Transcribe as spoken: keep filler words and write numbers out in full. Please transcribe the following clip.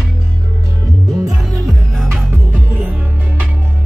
Kani mena bakobuya.